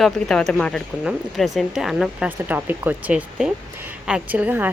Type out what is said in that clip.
Topic తర్వాత మాట్లాడుకుందాం. Present అన్నప్రాసన టాపిక్ వచ్చేస్తే యాక్చువల్గా.